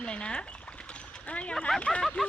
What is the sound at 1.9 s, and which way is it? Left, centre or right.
Speech, centre.